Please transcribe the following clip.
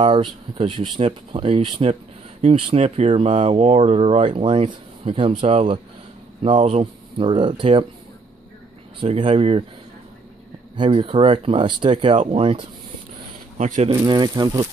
Because you can snip your wire to the right length. It comes out of the nozzle or the tip, so you can have your correct stick out length. Like I said, and then it comes with